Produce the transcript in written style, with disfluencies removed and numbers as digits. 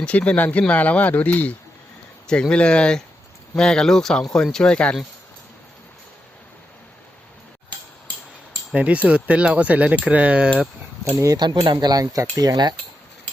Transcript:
ชิ้นเป็นอันขึ้นมาแล้วว่าดูดิ เจ๋งไปเลย แม่กับลูกสองคนช่วยกัน ในที่สุดเต็นท์เราก็เสร็จแล้วนะครับ ตอนนี้ท่านผู้นำกำลังจัดเตียงแล้ว